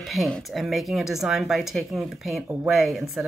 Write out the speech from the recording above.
Paint and making a design by taking the paint away instead